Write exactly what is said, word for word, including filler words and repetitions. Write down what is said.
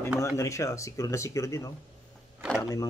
May mga ano rin siya, secure na secure din, no? May mga